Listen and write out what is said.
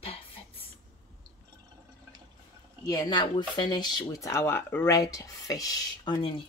Perfect. Yeah, now we finish with our red fish onion.